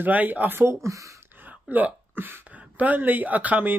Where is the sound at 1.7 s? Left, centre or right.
Right.